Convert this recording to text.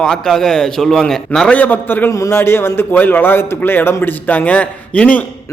வாக்காக சொல்லுவாங்க. நிறைய பக்தர்கள் முன்னாடியே வந்து கோயில் வளாகத்துக்குள்ளே இடம் பிடிச்சிட்டாங்க. இனி